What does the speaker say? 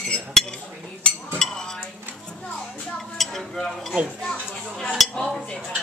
Oh.